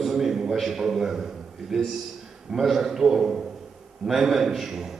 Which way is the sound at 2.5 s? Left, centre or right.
Centre.